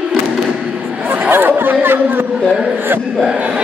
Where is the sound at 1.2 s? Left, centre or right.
Right.